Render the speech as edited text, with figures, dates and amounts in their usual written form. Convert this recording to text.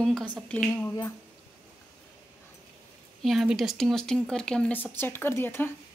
Room का सब cleaning हो गया, यहाँ भी डस्टिंग वस्टिंग करके हमने सब सेट कर दिया था।